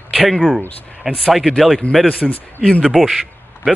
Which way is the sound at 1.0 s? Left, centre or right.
Centre.